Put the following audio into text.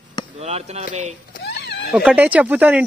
ఒకటే చెప్పుతాను.